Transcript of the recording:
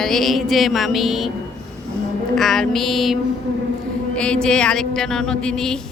আর এই যে মামি আর মিম, এই যে আরেকটা ননদিনী।